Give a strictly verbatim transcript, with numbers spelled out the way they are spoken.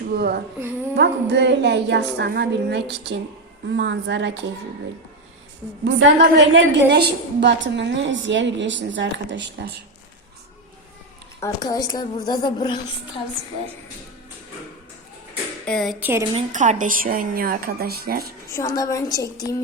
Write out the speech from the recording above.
Bu. Bak böyle yaslanabilmek için manzara keyfi böyle. Buradan da böyle güneş batımını izleyebilirsiniz arkadaşlar. Arkadaşlar, burada da Brawl Stars var. Ee, Kerim'in kardeşi oynuyor arkadaşlar. Şu anda ben çektiğim.